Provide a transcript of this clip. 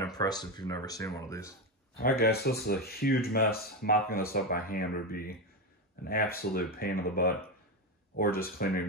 Impressed if you've never seen one of these. All right guys, so this is a huge mess. Mopping this up by hand would be an absolute pain in the butt, or just cleaning.